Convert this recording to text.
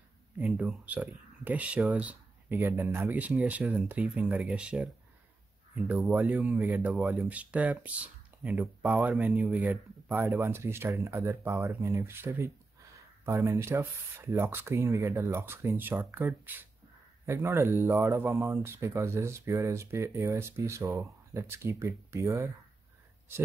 Into gestures, we get the navigation gestures and three finger gesture. Into volume, we get the volume steps. Into power menu, we get power advanced restart and other power menu stuff. Lock screen, we get the lock screen shortcuts. Like not a lot of amounts because this is pure AOSP, so let's keep it pure.